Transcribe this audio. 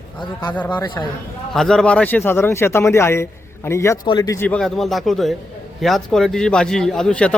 अजून 1000-1200 आहे. 1000-1200 साधारण शेतामध्ये आहे. आणि ह्याच क्वालिटीची बघा, तुम्हाला दाखवतोय, ह्याच क्वालिटीची भाजी अजून शेता.